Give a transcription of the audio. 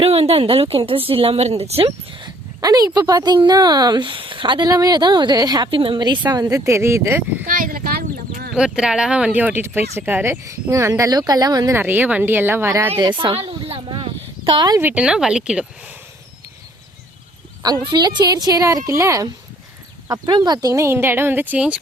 அப்புறம் வந்து அந்த அளவுக்கு இன்ட்ரெஸ்ட் இல்லாமல் இருந்துச்சு. ஆனால் இப்போ பார்த்தீங்கன்னா அதெல்லாமே தான் ஒரு ஹாப்பி மெமரிஸாக வந்து தெரியுது. ஒருத்தர் அழகாக வண்டியை ஓட்டிகிட்டு போயிட்டுருக்காரு. இங்கே அந்த அளவுக்கெல்லாம் வந்து நிறைய வண்டியெல்லாம் வராது. கால் விட்டுனா வலிக்கிடும். அங்கே ஃபுல்லாக சேர் சேராக இருக்குல்ல. அப்புறம் பார்த்தீங்கன்னா இந்த இடம் வந்து சேஞ்ச்.